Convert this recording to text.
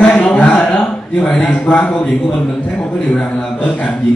Đúng rồi đó. Như vậy thì qua câu chuyện của mình thấy một cái điều rằng là bên cạnh diễn.